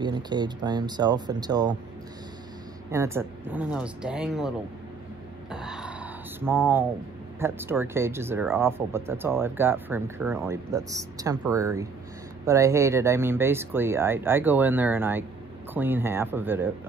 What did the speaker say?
Be in a cage by himself until, and it's one of those dang little small pet store cages that are awful, but that's all I've got for him currently. That's temporary, but I hate it. I mean, basically, I go in there and I clean half of it.